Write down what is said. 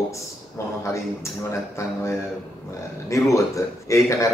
මොනවා හරි එහෙම නැත්නම් ඔය නිරුවත ඒක.